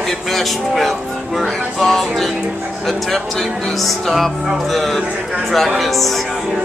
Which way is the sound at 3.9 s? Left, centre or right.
Centre.